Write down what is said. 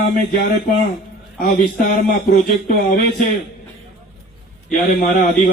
અમે જ્યારે પણ આ વિસ્તારમાં પ્રોજેક્ટો આવે છે ત્યારે મારા આદિવાસી.